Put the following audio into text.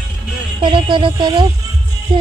करो करो करो।